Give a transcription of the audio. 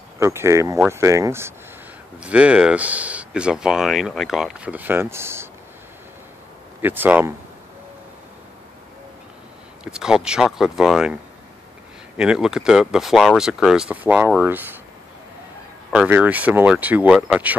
Okay, more things. This is a vine I got for the fence. It's called chocolate vine. And look at the flowers it grows. The flowers are very similar to what a